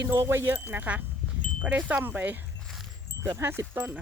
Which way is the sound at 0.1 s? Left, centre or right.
Right.